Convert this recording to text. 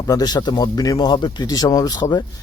আপনাদের সাথে মত বিনিময় হবে, প্রীতি সমাবেশ হবে।